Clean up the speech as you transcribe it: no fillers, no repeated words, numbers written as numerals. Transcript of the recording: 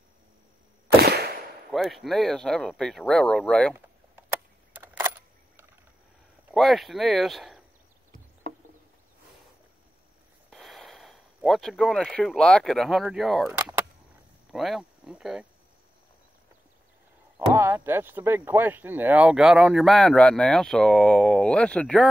Question is, that was a piece of railroad rail. Question is, what's it going to shoot like at 100 yards? Well, okay. All right, that's the big question they all got on your mind right now, so let's adjourn.